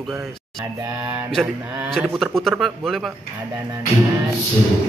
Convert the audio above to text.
Guys. Ada Bisa diputar-putar, Pak? Boleh, Pak? Ada nanas.